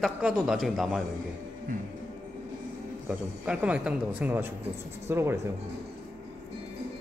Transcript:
닦아도 나중에 남아요, 이게. 그러니까 좀 깔끔하게 닦는다고 생각하시고 쑥쑥 쓸어버리세요.